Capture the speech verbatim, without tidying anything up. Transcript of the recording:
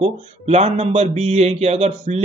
Plan number B ये है कि अगर।